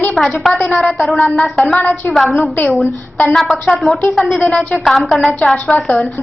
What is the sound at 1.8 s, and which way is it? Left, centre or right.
Speech, left.